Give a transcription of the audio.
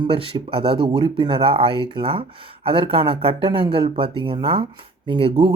Membership, அதாவது உறுப்பினராக ஆகிக்கலாம். அதற்கான கட்டணங்கள் பார்த்திங்கன்னா நீங்கள் கூகுள்.